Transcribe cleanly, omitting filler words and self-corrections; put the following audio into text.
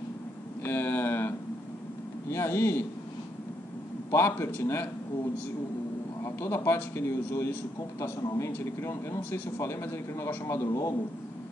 E aí, o Papert, né, toda a parte que ele usou isso computacionalmente, ele criou, eu não sei se eu falei, mas ele criou um negócio chamado Logo.